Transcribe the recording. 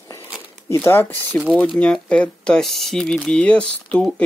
Итак, сегодня это CVBS 2.